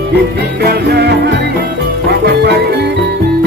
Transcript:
Ditinggal dari Bapak Pari.